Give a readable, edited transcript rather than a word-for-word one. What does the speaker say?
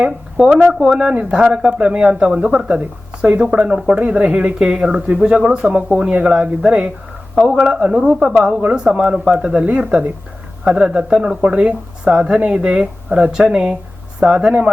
ಕೋನ ಕೋನ ನಿರ್ಧಾರಕ ಪ್ರಮೇಯ ಅಂತ ಒಂದು ಬರ್ತದೆ. ಸೊ ಇದು ಕೂಡ ನೋಡ್ಕೊಡ್ರಿ. ಇದರ ಹೇಳಿಕೆ, ಎರಡು ತ್ರಿಭುಜಗಳು ಸಮಕೋನೀಯಗಳಾಗಿದ್ದರೆ ಅವುಗಳ ಅನುರೂಪ ಬಾಹುಗಳು ಸಮಾನುಪಾತದಲ್ಲಿ ಇರ್ತದೆ. ಅದರ ದತ್ತ ನೋಡ್ಕೊಡ್ರಿ. ಸಾಧನೆ ಇದೆ, ರಚನೆ, ಸಾಧನೆ.